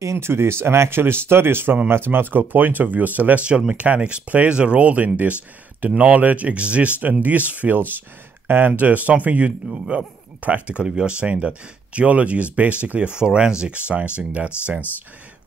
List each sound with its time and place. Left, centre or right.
0.0 s speech: right
3.4 s a man's voice: right
13.2 s speech: centre